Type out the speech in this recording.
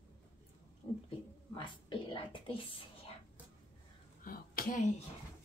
It must be like this here. Okay.